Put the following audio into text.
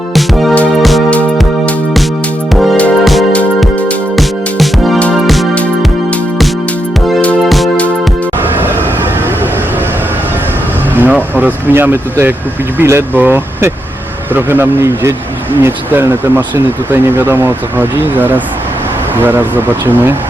No, rozkminiamy tutaj, jak kupić bilet, bo trochę nam nie idzie. Nieczytelne te maszyny, tutaj nie wiadomo, o co chodzi. Zaraz, zaraz zobaczymy.